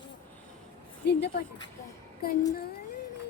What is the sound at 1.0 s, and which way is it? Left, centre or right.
Speech, left.